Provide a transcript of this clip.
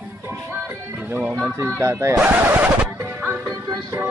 Hindi naman si tatay ah.